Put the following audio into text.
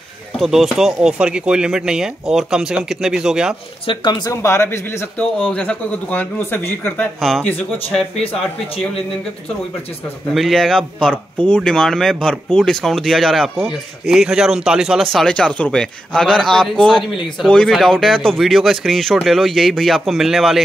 तो दोस्तों ऑफर की कोई लिमिट नहीं है। और कम से कम कितने पीस दोगे आप? सर कम से कम 12 पीस भी ले सकते हो। और जैसा कोई दुकान पे मुझसे विजिट करता है, हाँ। किसी को 6 पीस 8 पीस चाहिए लेन देन के, तो सर वही परचेज कर सकता है, मिल जाएगा। भरपूर डिमांड में भरपूर डिस्काउंट दिया जा रहा है आपको। Yes sir. 1039 वाला 450 रुपये। अगर हमारे पे रेंज आपको सारी मिलेगी सर, आपको सारी कोई भी डाउट है तो कंपनी मिलेंगे। वीडियो का स्क्रीनशॉट ले लो, यही भैया आपको मिलने वाले।